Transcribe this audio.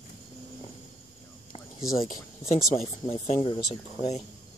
He's like, he thinks my finger is like prey.